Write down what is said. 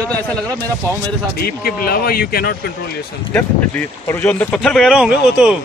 तो ऐसा लग रहा है मेरा पाँव मेरे साथ। डीप के अलावा you can not control yourself. Definitely. और जो अंदर पत्थर वगैरह होंगे वो तो।